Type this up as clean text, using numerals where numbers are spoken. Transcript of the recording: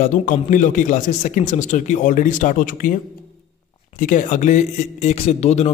दूं, company law की classes second semester की ऑलरेडी स्टार्ट हो चुकी हैं, ठीक है। अगले 1 से 2 दिनों।